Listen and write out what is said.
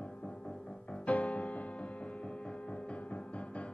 (no speech)